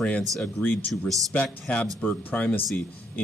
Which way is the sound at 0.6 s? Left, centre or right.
Left.